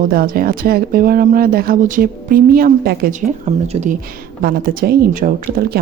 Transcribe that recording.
দেওয়া যায়। আচ্ছা, এবার আমরা দেখাবো যে প্রিমিয়াম প্যাকেজে আমরা যদি বানাতে চাই ইন্ট্রো আউটরো, তাহলে।